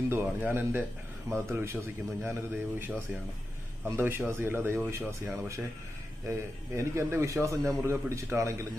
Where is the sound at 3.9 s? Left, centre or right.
Right.